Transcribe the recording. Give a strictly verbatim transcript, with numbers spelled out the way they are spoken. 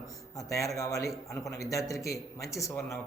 తయారు కావాలి అనుకున్న విద్యార్థులకి మంచి సువర్ణ.